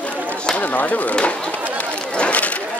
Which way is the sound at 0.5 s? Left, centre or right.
Left.